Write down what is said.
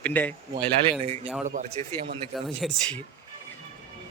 പിന്നെ മുതലാളിയാണ്, ഞാൻ അവിടെ പർച്ചേസ് ചെയ്യാൻ വന്നിക്കാന്ന് വിചാരിച്ച്.